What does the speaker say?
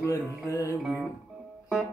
Warraw-iw.